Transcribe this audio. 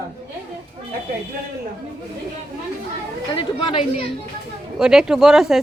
তাহলে একটু বাড়াই নেই। ওটা একটু বড় সাইজ।